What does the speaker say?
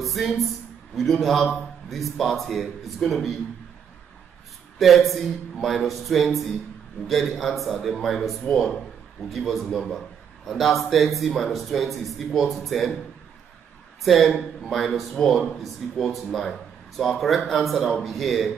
Since we don't have this part here, it's going to be 30 minus 20, we'll get the answer, then minus 1 will give us the number. And that's 30 minus 20 is equal to 10. 10 minus 1 is equal to 9. So our correct answer that will be here.